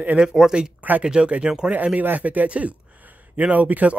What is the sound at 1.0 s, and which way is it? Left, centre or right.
Speech, centre.